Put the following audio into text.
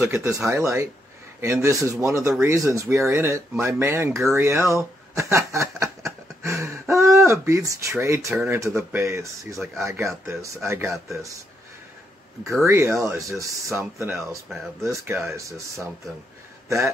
Look at this highlight. And this is one of the reasons we are in it. My man, Gurriel, beats Trea Turner to the base. He's like, I got this. I got this. Gurriel is just something else, man. This guy is just something. That